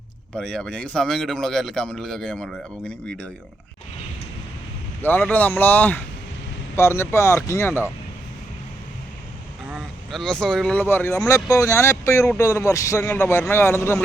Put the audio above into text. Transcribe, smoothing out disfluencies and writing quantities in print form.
പറയുക. അപ്പോൾ ഞാൻ ഈ സമയം കിട്ടുമ്പോഴൊക്കെ അതിൽ കമൻറ്റുകൾക്കൊക്കെ ഞാൻ പറയാം. അപ്പോൾ ഇങ്ങനെ വീഡിയോ നോക്കാം. ഇതാണ് കേട്ടോ നമ്മളാ പറഞ്ഞ പാർക്കിംഗ് കണ്ടോ, എല്ലാ സൗകര്യങ്ങളുള്ള പാർക്കിംഗ്. ഞാനെപ്പോൾ ഈ റൂട്ട് വന്നിട്ട് വർഷങ്ങളുടെ ഭരണകാലം തൊട്ട് നമ്മൾ.